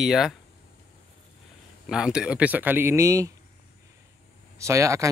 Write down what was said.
Ya. Nah, untuk episode kali ini saya akan